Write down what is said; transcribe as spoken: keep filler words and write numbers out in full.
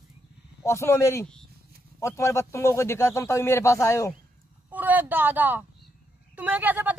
और सुनो मेरी, और तुम्हारे बच्चों को कोई दिक्कत, तुम तभी मेरे पास आए हो। अरे दादा तुम्हें कैसे पता?